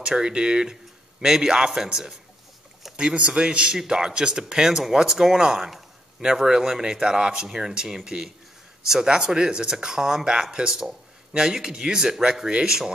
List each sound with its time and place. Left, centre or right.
0.0 s speech: centre
3.0 s a man's voice: right